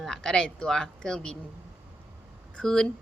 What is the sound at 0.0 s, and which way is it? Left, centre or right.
Speech, centre.